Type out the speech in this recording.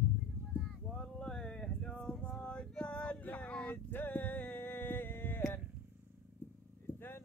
والله لو ما دليتين.